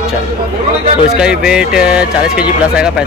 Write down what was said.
अच्छा, तो इसका भी wait 40 kg plus आएगा।